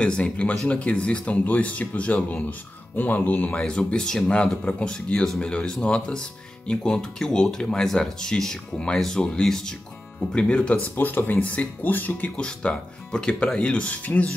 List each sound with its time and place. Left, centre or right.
0.0 s speech: centre
3.0 s speech: left
11.0 s speech: left
12.4 s speech: centre